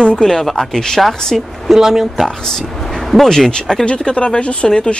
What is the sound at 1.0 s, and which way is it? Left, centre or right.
Speech, centre.